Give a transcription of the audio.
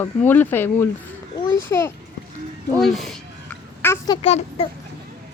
Wolf आहे, wolf. Wolf आहे, wolf असं करतो.